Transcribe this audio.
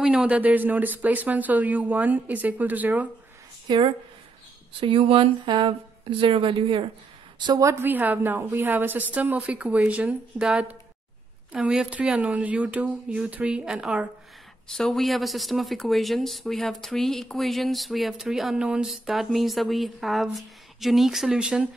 We know that there is no displacement, so u1 is equal to 0 here. So u1 have 0 value here. So what we have now, we have a system of equation that, and we have three unknowns, u2, u3 and r. So we have a system of equations. We have three equations, we have three unknowns. That means that we have unique solution.